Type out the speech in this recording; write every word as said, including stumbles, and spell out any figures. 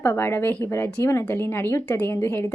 ಪವಾಡವೇ ಇವರ ಜೀವನದಲ್ಲಿ ನಡೆಯುತ್ತದೆ ಎಂದು ಹೇಳಿದರು.